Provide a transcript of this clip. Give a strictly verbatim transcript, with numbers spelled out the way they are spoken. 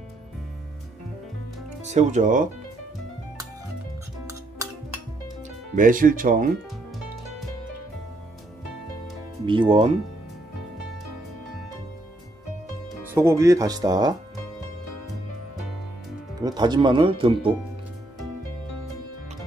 새우젓, 매실청, 미원, 소고기 다시다, 그리고 다진 마늘 듬뿍.